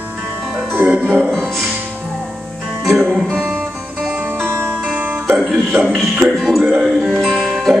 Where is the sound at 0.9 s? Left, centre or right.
Right.